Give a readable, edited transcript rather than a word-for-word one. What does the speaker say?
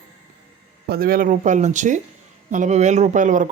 10,000 రూపాయల నుంచి 40,000 రూపాయల వరకు.